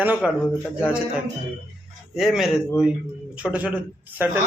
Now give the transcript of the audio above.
কেন কাটবো বেকার, যা আছে থাকতে এ মেরে দেবো, ওই ছোটো ছোটো স্যাটেল।